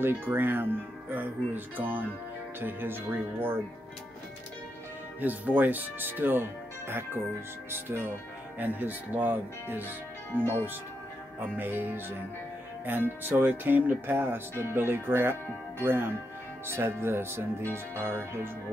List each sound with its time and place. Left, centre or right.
0.0 s speech: right
5.2 s speech: right
8.5 s speech: right
11.5 s speech: right